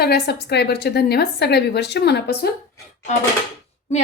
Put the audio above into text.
सगळ्या सबस्क्रायबरचे धन्यवाद, सगळ्या व्ह्युअर्सचे मनापासून आभार. मी.